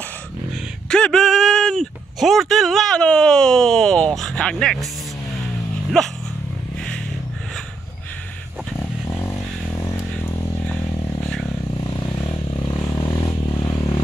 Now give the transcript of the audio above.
Kevin Hortelano! Ang next. Lo.